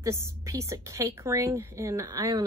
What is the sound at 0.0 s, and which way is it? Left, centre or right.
A woman's voice, centre.